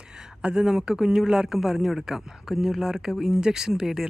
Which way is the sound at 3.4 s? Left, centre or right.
Centre.